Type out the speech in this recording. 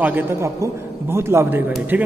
आगे तक आपको बहुत लाभ देगा ये, ठीक है।